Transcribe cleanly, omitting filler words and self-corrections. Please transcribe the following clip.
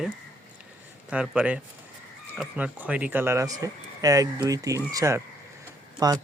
তারপরে আপনার খয়েরি কালার আছে। 1 2 3 4 5।